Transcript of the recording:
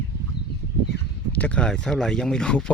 จะขายเท่าไหร่ยังไม่รู้